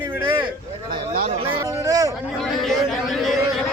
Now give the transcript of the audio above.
விடு.